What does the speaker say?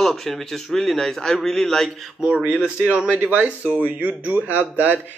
Option, which is really nice. I really like more real estate on my device, so you do have that.